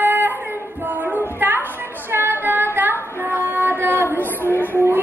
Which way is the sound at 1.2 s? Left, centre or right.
Right.